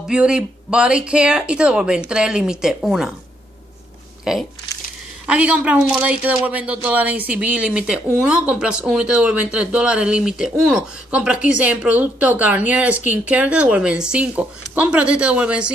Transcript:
Beauty Body Care y te devuelven 3, límite 1. Ok. Aquí compras un Olay y te devuelven $2 en ECB, límite 1. Compras uno y te devuelven $3, límite 1. Compras 15 en productos Garnier Skincare, te devuelven 5. Compras 3 y te devuelven 5.